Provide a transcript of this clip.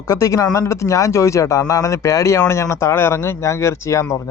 ഒക്കത്തേക്കിന് അണ്ണന്റെ അടുത്ത് ഞാൻ ചോദിച്ചേട്ടാ, അണ്ണന് പേടിയാവണം, ഞാൻ താഴെ ഇറങ്ങ്, ഞാൻ കയറി ചെയ്യാന്ന് പറഞ്ഞു.